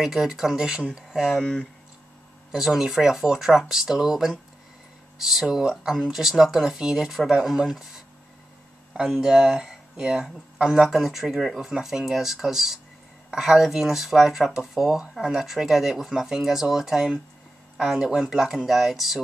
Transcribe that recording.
Good condition. There's only 3 or 4 traps still open, so I'm just not going to feed it for about a month. And yeah, I'm not going to trigger it with my fingers because I had a Venus flytrap before and I triggered it with my fingers all the time and it went black and died. So.